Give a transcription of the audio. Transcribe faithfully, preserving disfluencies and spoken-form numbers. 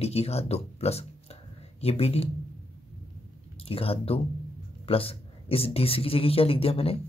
D की घात दो प्लस ये बी डी की घात दो प्लस इस डी सी की जगह क्या लिख दिया मैंने?